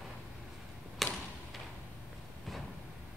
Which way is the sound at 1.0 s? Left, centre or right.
Centre.